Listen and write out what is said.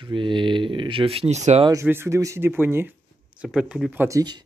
Je finis ça. Je vais souder aussi des poignées. Ça peut être plus pratique.